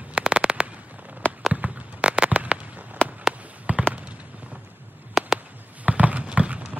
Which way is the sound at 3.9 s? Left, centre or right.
Right.